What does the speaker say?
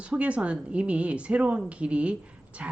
속에서는 이미 새로운 길이